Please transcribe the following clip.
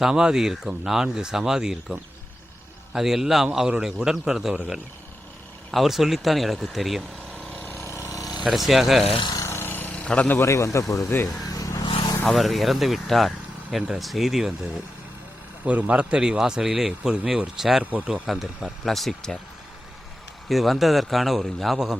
சமாதி இருக்கும், 4 சமாதி இருக்கும். அது எல்லாம் அவருடைய உடன் பிறந்தவர்கள். அவர் சொல்லித்தான் எனக்கு தெரியும். கடைசியாக கடந்த முறை வந்த பொழுது அவர் இறந்துவிட்டார் என்ற செய்தி வந்தது. ஒரு மரத்தடி வாசலிலே எப்பொழுதுமே ஒரு சேர் போட்டு உக்காந்துருப்பார், பிளாஸ்டிக் சேர். இது வந்ததற்கான ஒரு ஞாபகம்.